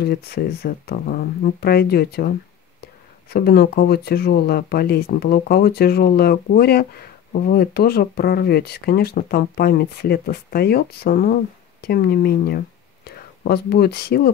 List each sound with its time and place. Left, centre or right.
0.0 s speech: left